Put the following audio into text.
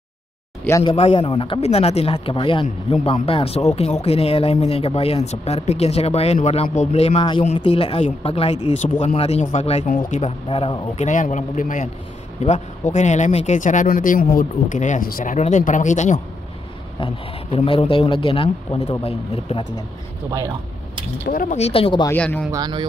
Yan kabayan, oh, nakabit na natin lahat kabayan, yung bumper. So okay okay na yung alignment niya kabayan. So perfect yan siya kabayan, walang problema. Yung tila, yung fog light, isubukan mo natin yung fog light kung okay ba. Para okay na yan, walang problema yan. Di ba? Okay na yung alignment. Kahit sarado natin yung hood, okay na yan. So, sarado natin para makita nyo. Yan. Pero mayroon tayong lagyan ng kuha nito kabayan. I-repair natin yan. Ito kabayan, oh. Para makita nyo kabayan yung ano yung